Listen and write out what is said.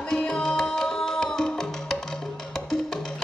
Mío.